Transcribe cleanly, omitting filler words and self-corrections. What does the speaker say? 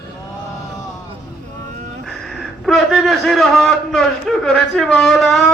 প্রতিবেশীর হক নষ্ট করেছি মাওলা।